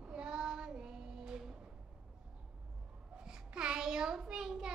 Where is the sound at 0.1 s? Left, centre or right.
Centre.